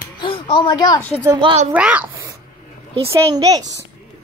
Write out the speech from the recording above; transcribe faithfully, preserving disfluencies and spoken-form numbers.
Oh my gosh, it's a Wild Ralph. He's saying this.